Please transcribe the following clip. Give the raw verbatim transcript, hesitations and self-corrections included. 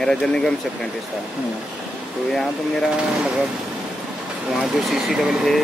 मेरा जल निगम से अप्रेंटिस था। तो यहाँ पर मेरा लगभग वहाँ जो सी C double A.